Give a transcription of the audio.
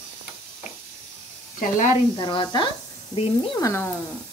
చల్లారిన తర్వాత దీన్ని మనం